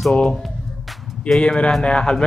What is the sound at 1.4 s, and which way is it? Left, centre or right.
Speech, centre.